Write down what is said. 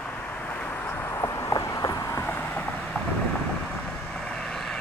(no speech)